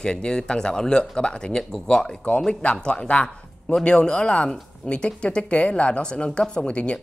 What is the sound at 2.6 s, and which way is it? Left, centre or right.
Speech, left.